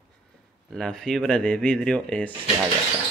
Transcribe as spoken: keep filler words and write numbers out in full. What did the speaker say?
La fibra de vidrio es la de acá.